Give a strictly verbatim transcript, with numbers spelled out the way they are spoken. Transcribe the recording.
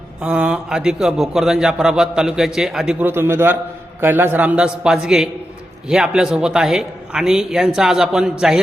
अ, अधिक भोकरदन जाफराबाद तालुक्याचे अधिकृत उमेदवार कैलास रामदास पाजगे हे आपल्यासोबत आहे आणि यांचा आज आपण जाहीर.